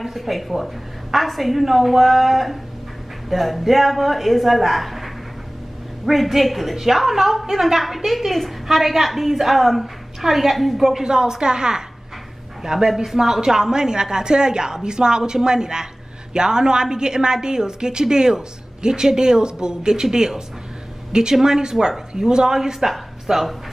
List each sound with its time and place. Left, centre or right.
0.0 s a woman's voice: centre
11.0 s a woman's voice: right
12.6 s a woman's voice: centre
22.1 s a woman's voice: right